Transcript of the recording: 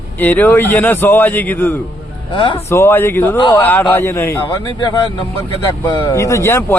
એ રહ્યો, એને 100 વાગે કીધું તું. હા? 100 વાગે કીધું તું, 8 વાગે નહીં. હવે નહીં બેઠા, નંબર કદાચ. એ તો જેમ.